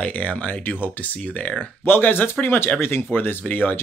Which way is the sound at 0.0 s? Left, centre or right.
Left.